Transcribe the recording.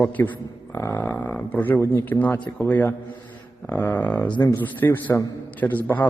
Років прожив в одній кімнаті, коли я з ним зустрівся через багато.